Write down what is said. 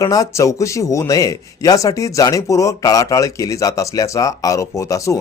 प्रकरणात चौकशी होऊ नये यासाठी जाणीवपूर्वक टाळाटाळ केली जात असल्याचा आरोप होत असून.